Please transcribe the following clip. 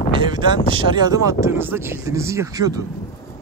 Evden dışarıya adım attığınızda cildinizi yakıyordu.